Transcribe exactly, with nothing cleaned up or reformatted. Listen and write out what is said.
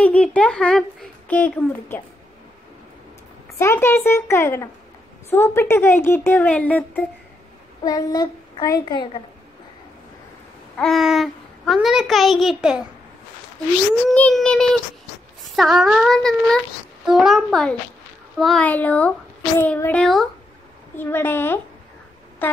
കഴുകിയിട്ട് ഹാ cake മുറിക്കാം. Sanitiser കഴുകണം. സോപ്പിട്ട് കഴുകിയിട്ട് വെള്ളത്ത് വെള്ളം കൈ കഴുകണം. ആ, അങ്ങനെ കഴുകിയിട്ട് ഇങ്ങനെ സാധനങ്ങൾ തൊടാൻ പാടില്ല. വായലോ എവിടെയോ ഇവിടെ.